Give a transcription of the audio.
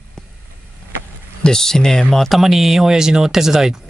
ですしね。まあ、たまに親父の手伝い。